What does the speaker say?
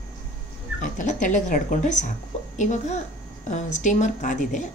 ಆಯ್ತಲ್ಲ, ತೆಳ್ಳಗೆ ಹರಡ್ಕೊಂಡ್ರೆ ಸಾಕು. ಇವಾಗ ಸ್ಟೀಮರ್ ಕಾದಿದೆ.